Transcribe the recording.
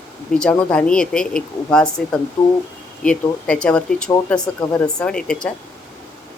बीजाणूधानी येते, एक उभा असे तंतू येतो, त्याच्यावरती छोटंसं कव्हर असतं आणि त्याच्यात.